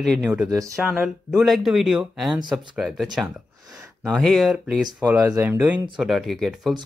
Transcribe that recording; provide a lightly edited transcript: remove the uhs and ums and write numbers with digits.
New to this channel, do like the video and subscribe the channel. Now here, please follow as I am doing so that you get full